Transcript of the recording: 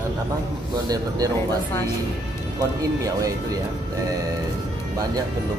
Apa, merenovasi Kuan Im 廟 itu ya, banyak pendukung.